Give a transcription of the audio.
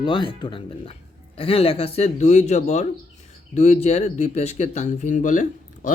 একটু টানবেন না। এখানে লেখা আছে দুই জবর দুই জের দুই পেশকে তানভিন বলে।